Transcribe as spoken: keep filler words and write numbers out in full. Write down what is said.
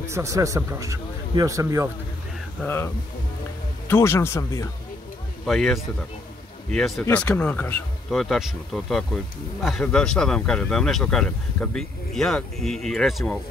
Sve sam prošao. Bio sam i ovde. E, tužan sam bio. Pa jeste tako. Jeste tako. Iskreno vam kažem. To je tačno, to tako. Da, šta da vam kažem, da vam nešto kažem. Kad bi ja i, i recimo